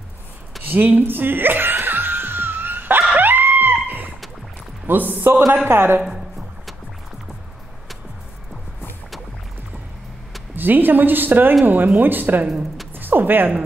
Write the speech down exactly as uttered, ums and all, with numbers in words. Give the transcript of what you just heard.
Gente! Um soco na cara. Gente, é muito estranho, é muito estranho. Vocês estão vendo?